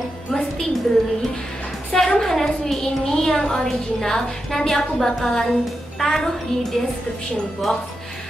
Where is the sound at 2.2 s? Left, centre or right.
Centre.